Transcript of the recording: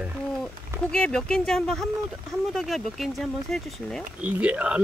그게 몇 개인지 한번 한 무더기가 몇 개인지 한번 세주실래요? 이게.